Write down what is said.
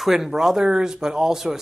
Twin brothers, but also a